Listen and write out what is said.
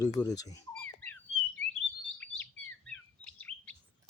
করেছে।